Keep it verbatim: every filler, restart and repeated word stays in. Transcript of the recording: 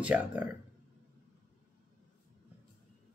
Each other.